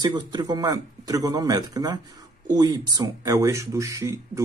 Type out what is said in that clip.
Trigonométrico, né? O y é o eixo do x, do